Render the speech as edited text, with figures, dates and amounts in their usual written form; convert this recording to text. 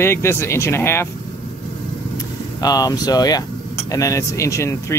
Big. This is 1.5 inches. So yeah, and then it's 1 3